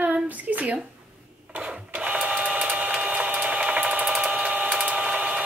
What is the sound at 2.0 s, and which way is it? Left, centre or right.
Printer, right.